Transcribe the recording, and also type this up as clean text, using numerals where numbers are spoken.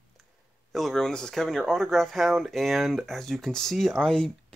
Hello everyone, this is Kevin, your Autograph Hound, and as you can see, I